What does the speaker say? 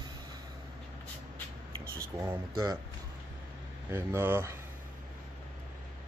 That's what's going on with that. And